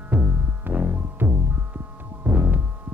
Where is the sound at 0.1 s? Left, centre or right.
Right.